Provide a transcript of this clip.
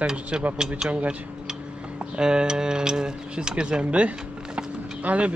Także trzeba powyciągać wszystkie zęby, ale.